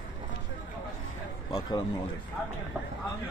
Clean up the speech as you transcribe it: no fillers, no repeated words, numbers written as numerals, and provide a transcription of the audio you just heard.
Bakalım ne olacak.